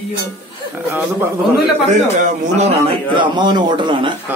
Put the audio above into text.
മൂന്നാറാണ്. ഇത് അമ്മാവന ഹോട്ടലാണ്.